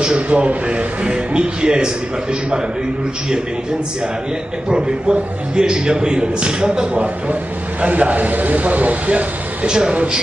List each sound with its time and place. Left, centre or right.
0.0 s a man's voice: right
4.6 s a man's voice: centre
6.9 s a man's voice: right
9.7 s a man's voice: centre